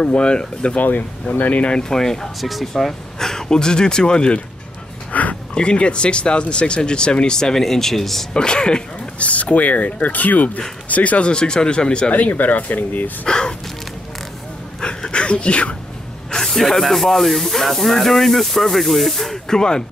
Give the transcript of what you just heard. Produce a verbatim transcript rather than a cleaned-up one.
What the volume? one ninety-nine point six five. We'll just do two hundred. You can get six thousand six hundred seventy-seven inches. Okay. Squared or cubed. six thousand six hundred seventy-seven. I think you're better off getting these. you, you had the volume. We were doing this perfectly. Come on.